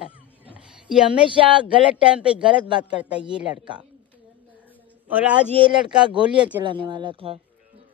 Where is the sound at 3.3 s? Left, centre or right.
Centre.